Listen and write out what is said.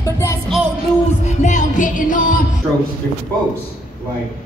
But that's old news, now I'm getting on. Strokes different folks. Like.